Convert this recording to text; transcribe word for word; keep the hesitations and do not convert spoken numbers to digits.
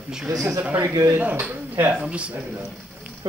This is a pretty good test. I'm just.